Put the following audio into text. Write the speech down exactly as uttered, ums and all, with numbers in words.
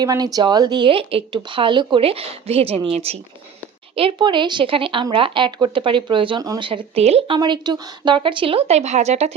পরিমাণে জল দিয়ে একটু ভালো করে ভেজে নিয়েছি। এরপরে সেখানে আমরা অ্যাড করতে পারি প্রয়োজন অনুসারে তেল। আমার একটু দরকার ছিল, তাই ভাজাটা।